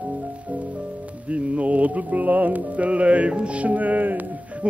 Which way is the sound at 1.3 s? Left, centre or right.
Right.